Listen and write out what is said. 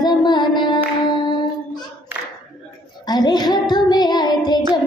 जमाना. अरे हाथों में आए थे जब.